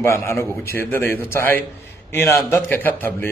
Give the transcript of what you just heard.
Baan anigu ujeeddadaydu tahay inaan dadka ka tabliiqo.